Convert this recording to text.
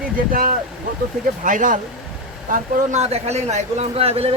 যেটা গত থেকে ভাইরাল, তারপরেও না দেখালেই না, এগুলো আমরা অ্যাভেলেবেল।